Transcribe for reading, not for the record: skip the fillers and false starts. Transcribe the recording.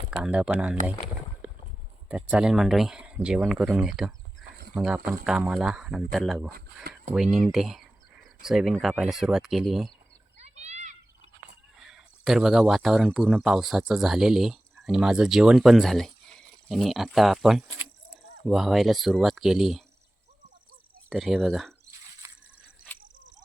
कांदा पण आणला आहे. तर चालेल मंडळी, जेवण करून घेतो, मग आपण कामाला नंतर लागू. वहिनीन ते सोयाबीन कापायला सुरुवात केली आहे. तर बघा, वातावरण पूर्ण पावसाचं झालेलं आहे आणि माझं जेवण पण झालं आहे आणि आता आपण वाहवायला सुरुवात केली आहे. तर हे बघा.